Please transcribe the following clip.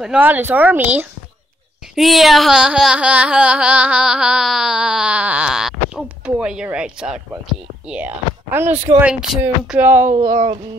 But not his army. Yeah. Oh boy, you're right, Sonic Monkey. Yeah. I'm just going to go,